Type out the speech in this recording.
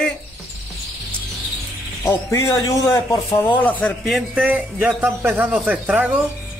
Os pido ayuda, por favor, la serpiente ya está empezando a hacer estragos.